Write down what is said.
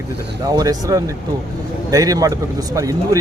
ಇದ್ದಿದ್ದರಿಂದ ಅವರ ಹೆಸರನ್ನಿಟ್ಟು ಡೈರಿ ಮಾಡಬೇಕು. ಸುಮಾರು 200.